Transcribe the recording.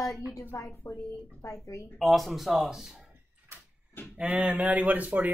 You divide 48 by 3. Awesome sauce. And Maddie, what is 48?